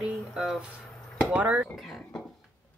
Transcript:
Of water. Okay.